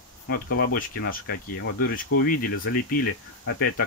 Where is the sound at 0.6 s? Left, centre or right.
Left.